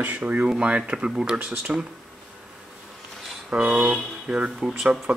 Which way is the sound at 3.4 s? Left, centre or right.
Right.